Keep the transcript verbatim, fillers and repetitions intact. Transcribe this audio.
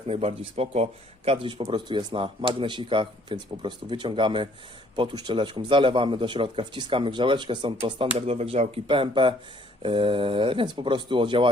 Najbardziej spoko. Kartridż po prostu jest na magnesikach, więc po prostu wyciągamy pod uszczeleczką, zalewamy do środka, wciskamy grzałeczkę, są to standardowe grzałki P M P, yy, więc po prostu działają.